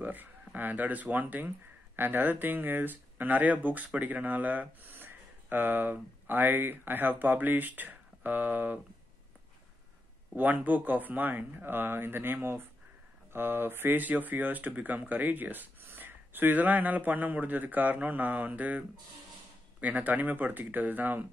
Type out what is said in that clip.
And that is one thing. And other thing is, நான் நிறைய books படிக்கிறனால I have published one book of mine in the name of Face Your Fears to Become Courageous. So இதெல்லாம் என்னால் பண்ண முடிஞ்சதுக்கு காரணம் நான் வந்து என்னை தனிமைப்படுத்திக்கிட்டது தான்.